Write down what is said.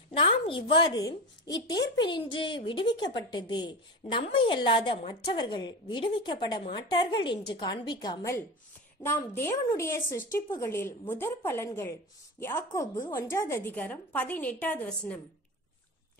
நாம் இவ்வாறு இத்தீர்ப்பினின்று விடுவிக்கப்பட்டது நம்மை அல்லாத மற்றவர்கள் விடுவிக்கப்பட மாட்டார்கள் என்று காண்பிக்காமல், நாம் தேவனுடைய சிருஷ்டிப்புகளில் முதற் பலன்கள். யாக்கோபு 1:18.